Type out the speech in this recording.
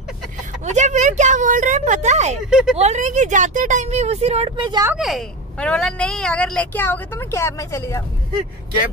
मुझे फिर क्या बोल रहे हैं पता है? बोल रहे हैं कि जाते टाइम भी उसी रोड पे जाओगे? मैंने बोला नहीं, अगर लेके आओगे तो मैं कैब में चली जाऊंगी। कैब।